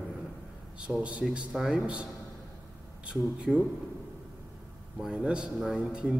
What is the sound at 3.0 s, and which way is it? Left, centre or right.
Speech, centre.